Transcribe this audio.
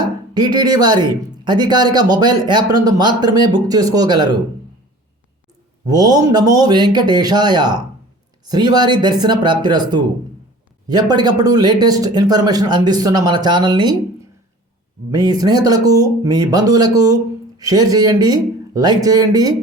TTD వారి అధికారిక mobile app నందు మాత్రమే బుక్ చేసుకోగలరు. ఓం నమో వెంకటేశాయ. శ్రీవారి దర్శన ప్రాప్తిరస్తు. ఎప్పటికప్పుడు లేటెస్ట్ ఇన్ఫర్మేషన్ అందిస్తున్న మన ఛానల్ని మీ స్నేహితులకు, మీ బంధువులకు షేర్ చేయండి, లైక్ చేయండి.